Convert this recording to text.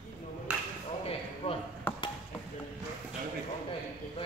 Okay, front. Okay.